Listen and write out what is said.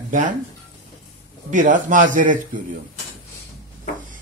Ben biraz mazeret görüyorum.